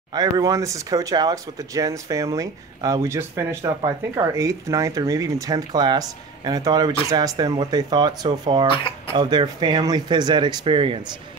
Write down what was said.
Hi everyone, this is Coach Alex with the Jenz family. We just finished up, I think, our 8th, 9th, or maybe even 10th class, and I thought I would just ask them what they thought so far of their family phys ed experience.